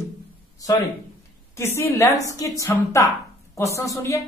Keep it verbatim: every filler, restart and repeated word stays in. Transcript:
Sorry किसी lens की क्षमता, क्वेश्चन सुनिए।